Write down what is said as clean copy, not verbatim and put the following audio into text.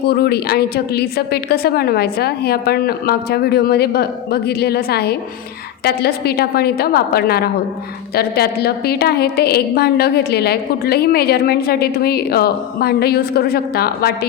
कुरुडी आणि चकलीचं पीठ कसं बनवायचं हे आपण मागच्या व्हिडिओमध्ये बघितलेलंच आहे. त्यातलंच पीठ आपण इथं वापरणार आहोत. तर त्यातलं पीठ आहे ते एक भांडं घेतलेलं आहे. कुठलंही मेजरमेंटसाठी तुम्ही भांडं यूज करू शकता, वाटी.